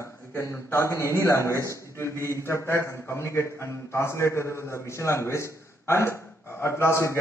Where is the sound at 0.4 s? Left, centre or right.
Left.